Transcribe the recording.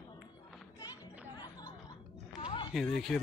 ये देखिए।